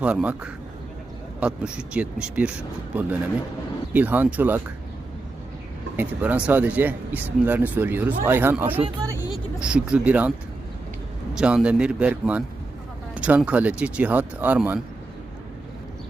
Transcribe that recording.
Parmak 63-71 futbol dönemi. İlhan Çolak itibaren sadece isimlerini söylüyoruz. Ayhan Aşut, Şükrü Birant, Candemir Berkman, Uçan Kaleci Cihat Arman.